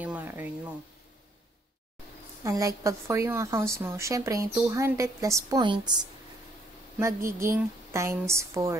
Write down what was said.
Yung ma-earn mo. Unlike pag 4 yung accounts mo, syempre yung 200 plus points, magiging times 4.